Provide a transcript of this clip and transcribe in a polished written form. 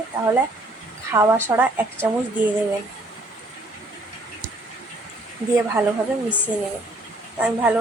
তাহলে খাওয়া সরা 1 চামচ দিয়ে দেবেন। দিয়ে ভালোভাবে মিশিয়ে নেবেন। আমি ভালো।